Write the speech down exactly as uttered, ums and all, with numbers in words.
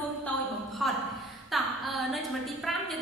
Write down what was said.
តូចបំផុត។ តោះ នៅចំណុចទីប្រាំយើង